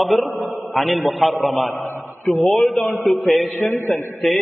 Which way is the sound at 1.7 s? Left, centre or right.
Left.